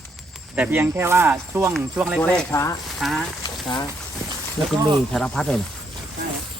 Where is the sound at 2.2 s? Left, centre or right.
Centre.